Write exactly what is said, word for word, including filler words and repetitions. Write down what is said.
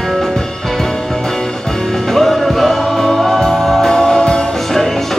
What a long strange.